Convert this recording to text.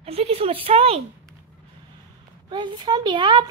I'm taking so much time. But this can't be happening.